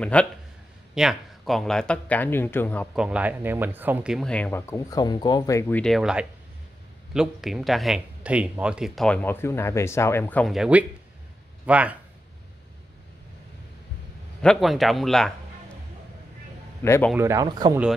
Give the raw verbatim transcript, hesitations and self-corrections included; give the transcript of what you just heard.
Mình hết nha. Còn lại tất cả những trường hợp còn lại anh em mình không kiểm hàng và cũng không có về video lại lúc kiểm tra hàng thì mọi thiệt thòi, mọi khiếu nại về sau em không giải quyết. Và rất quan trọng là để bọn lừa đảo nó không lừa.